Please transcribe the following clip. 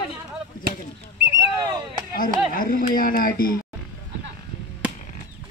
ஜெகன். அருமையான அடி.